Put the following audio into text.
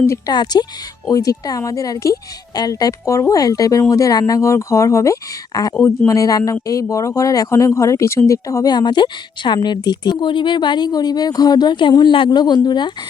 দিকটা আছে ওই দিকটা আমাদের আর কি এল টাইপ করব। এল টাইপের মধ্যে রান্নাঘর ঘর হবে, আর ওই মানে রান্না এই বড় ঘরের এখনের ঘরের পিছন দিকটা হবে আমাদের সামনের দিক। গরিবের বাড়ি গরিবের ঘর দোর কেমন লাগলো বন্ধুরা?